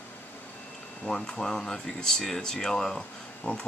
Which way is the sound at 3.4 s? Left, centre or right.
Left.